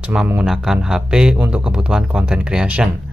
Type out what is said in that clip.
Cuma menggunakan HP untuk kebutuhan content creation.